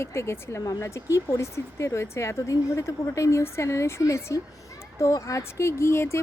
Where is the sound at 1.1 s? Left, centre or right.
Left.